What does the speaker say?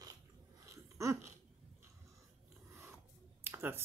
That's